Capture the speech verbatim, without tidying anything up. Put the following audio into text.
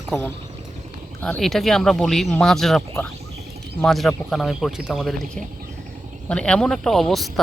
আক্রমণ। আর এটাকে আমরা বলি মাজরা পোকা, মাজরা পোকা নামে পরিচিত আমাদের এদিকে। মানে এমন একটা অবস্থা।